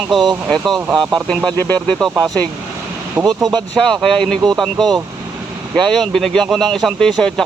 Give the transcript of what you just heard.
Ko, eto, parting Valle Verde to, Pasig. Hubot-hubad siya, kaya inikutan ko. Kaya yun, binigyan ko ng isang t-shirt.